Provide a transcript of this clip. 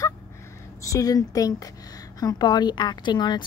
She didn't think her body acting on its